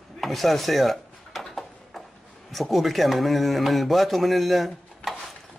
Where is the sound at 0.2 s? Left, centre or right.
Centre.